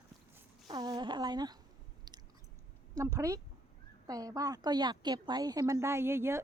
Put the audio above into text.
อะไรนะ น้ำพริก แต่ว่าก็อยากเก็บไว้ให้มันได้เยอะๆ